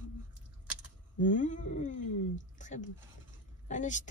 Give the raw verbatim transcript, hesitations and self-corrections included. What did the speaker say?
Mmh, très bon. أنا.